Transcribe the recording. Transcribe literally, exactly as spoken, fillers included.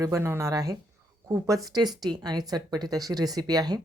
बनवणार आहे. खूपच टेस्टी आणि चटपटीत अशी रेसिपी आहे.